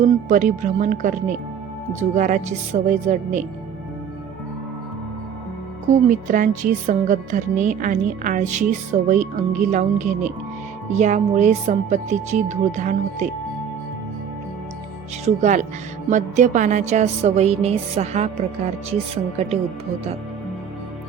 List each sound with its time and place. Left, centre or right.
0.0 s speech: centre
2.1 s speech: centre
6.1 s speech: centre
15.2 s speech: centre